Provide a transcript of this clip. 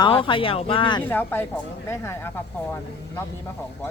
เอาเขย่าบ้าน EP ที่แล้วไปของแม่ฮายอาภาพรรอบนี้มาของบอส